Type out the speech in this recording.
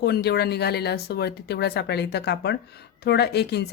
कोण जेवढा निघालेला असतो वरती तेवढाच आपल्याला इथं कापड थोडा 1 इंच.